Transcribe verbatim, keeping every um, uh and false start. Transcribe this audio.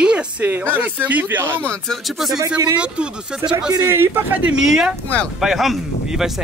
Você, olha Mano, você mudou, aqui, viado. Mano. Você, tipo assim, você, você querer, mudou tudo. Você, tipo você vai querer assim, ir pra academia com ela. Vai, hum, e vai sair.